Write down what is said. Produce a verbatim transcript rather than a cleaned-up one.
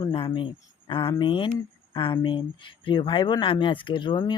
নামে, amen, amen. প্রিয় ভাই বোন, আমি আজকে রোমিও।